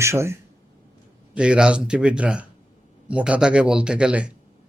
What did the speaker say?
বিষয় যে এই রাজনীতিবিদরা মোটা দাগে বলতে গেলে।